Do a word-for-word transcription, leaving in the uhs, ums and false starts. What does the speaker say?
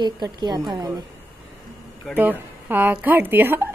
Cake cut किया था मैंने, तो हाँ काट दिया।